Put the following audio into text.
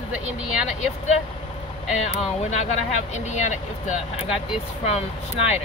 Is the Indiana Iftar, and we're not gonna have Indiana Iftar. I got this from Schneider.